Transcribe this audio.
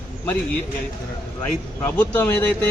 మరి ప్రభుత్వం ఏదైతే